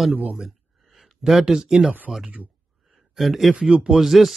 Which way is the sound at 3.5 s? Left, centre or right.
Right.